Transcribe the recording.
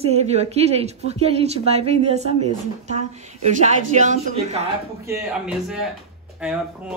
Esse review aqui, gente, porque a gente vai vender essa mesa, tá? Eu já adianto. Explicar é porque a mesa é para um